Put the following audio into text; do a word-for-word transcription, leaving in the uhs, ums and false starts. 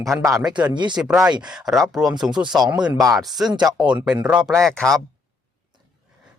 พัน บาทไม่เกิน ยี่สิบ ไร่ รับรวมสูงสุด สองหมื่น บาท ซึ่งจะโอนเป็นรอบแรกครับ